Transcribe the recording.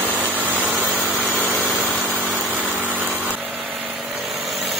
(no speech)